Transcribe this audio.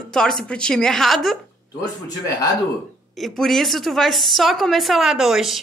Torce pro time errado. Torce pro time errado? E por isso tu vai só comer salada hoje.